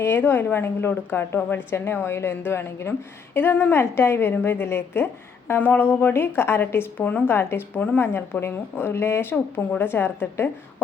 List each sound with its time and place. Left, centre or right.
0.0 s a woman's voice: left